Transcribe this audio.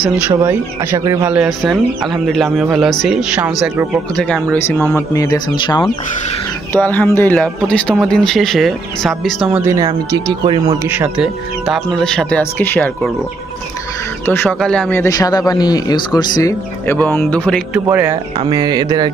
আছেন সবাই? আশা করি ভালো আছেন। আলহামদুলিল্লাহ আমিও ভালো আছি। শাওন এগ্রোর পক্ষ থেকে আমি রয়েছি মোহাম্মদ মেহেদী হাসান শাওন। তো আলহামদুলিল্লাহ 25তম দিন শেষে 26তম দিনে আমি কি কি করি মুরগির সাথে তা আপনাদের সাথে আজকে শেয়ার করব। তো সকালে আমি এদের সাদা পানি ইউজ করছি এবং দুপুরে একটু পরে আমি এদের আর